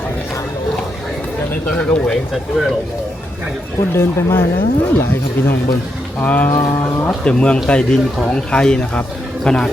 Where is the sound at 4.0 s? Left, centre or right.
Left.